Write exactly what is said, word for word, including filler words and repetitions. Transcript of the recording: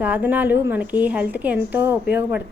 సాధనాలు మనకి హెల్త్ కి ఎంతో ఉపయోగపడతాయి.